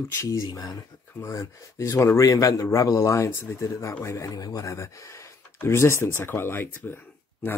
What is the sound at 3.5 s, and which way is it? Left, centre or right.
Speech, left.